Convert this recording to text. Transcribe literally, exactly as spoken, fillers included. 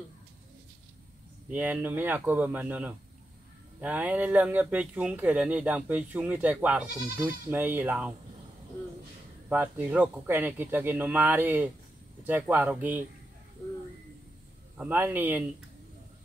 Pien omio akobo amannono. Daŋ en Laŋi a pe cuŋ kede ni, daŋ pe cuŋ i tekwaro kom duc me i Laŋo. Pat i rok okene kit a gin omaro i tekwarogi. Aman ni en.